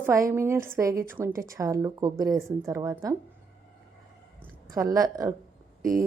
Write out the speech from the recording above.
5 minutes వేగించుకుంటే చాలు. కొబ్బరి వేసిన తర్వాత కలర్. ఈ.